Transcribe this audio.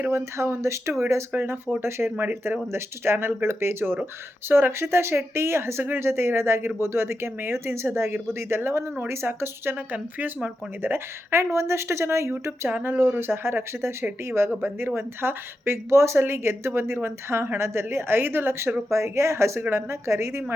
ಇರುವಂತಹ ಒಂದಷ್ಟು ವೀಡಿಯೋಸ್ಗಳನ್ನ photo share ಮಾಡಿರ್ತಾರೆ ಒಂದಷ್ಟು ಚಾನಲ್ಗಳ ಪೇಜ್ ಅವರು. ಸೊ ರಕ್ಷಿತಾ ಶೆಟ್ಟಿ ಹಸುಗಳ ಜೊತೆ ಇರೋದಾಗಿರ್ಬೋದು, ಅದಕ್ಕೆ ಮೇವು ತಿನ್ಸೋದಾಗಿರ್ಬೋದು, ಇದೆಲ್ಲವನ್ನು ನೋಡಿ ಸಾಕಷ್ಟು ಜನ ಕನ್ಫ್ಯೂಸ್ ಮಾಡ್ಕೊಂಡಿದ್ದಾರೆ. ಆ್ಯಂಡ್ ಒಂದಷ್ಟು ಜನ ಯೂಟ್ಯೂಬ್ ಚಾನಲ್ ಅವರು ಸಹ ರಕ್ಷಿತಾ ಶೆಟ್ಟಿ ಇವಾಗ ಬಂದಿರುವಂತಹ ಬಿಗ್ ಬಾಸಲ್ಲಿ ಗೆದ್ದು ಬಂದಿರುವಂತಹ ಹಣದಲ್ಲಿ 5 ಲಕ್ಷ ರೂಪಾಯಿಗೆ ಹಸುಗಳನ್ನು ಖರೀದಿ.